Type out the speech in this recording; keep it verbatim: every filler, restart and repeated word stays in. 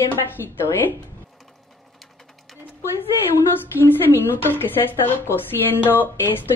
Bien bajito, ¿eh? Después de unos quince minutos que se ha estado cociendo esto.